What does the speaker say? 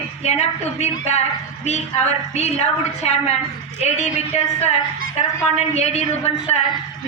Enough to be back, be our beloved chairman, AD Victor sir, correspondent AD Ruben sir.